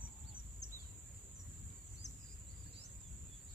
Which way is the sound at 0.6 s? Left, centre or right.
Left.